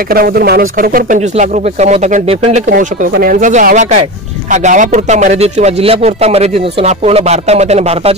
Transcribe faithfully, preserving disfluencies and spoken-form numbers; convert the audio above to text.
एकरामधून माणूस खरोखर पंचवीस लाख रुपये कमवतो, कारण डेफिनेटली कमवू शकतो. कारण यांचा जो आवाक आहे हा गावापुरता मर्यादित किंवा जिल्ह्यापुरता मर्यादित नसून हा पूर्ण भारतामध्ये आणि भारताच्या.